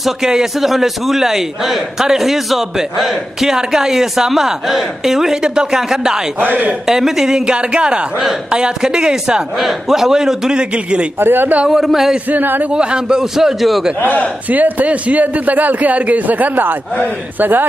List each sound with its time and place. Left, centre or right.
0.0 s a man's voice: centre
6.4 s a man's voice: right
6.9 s a man's voice: centre
9.6 s a man's voice: centre
10.6 s a woman's voice: right
11.1 s a man's voice: right
11.7 s a man's voice: centre
12.3 s a man's voice: right
12.7 s a man's voice: centre
14.5 s a man's voice: right